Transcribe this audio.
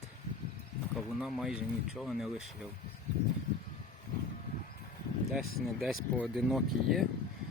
Кавуна майже нічого не лишилось. Десь не десь поодинокі є.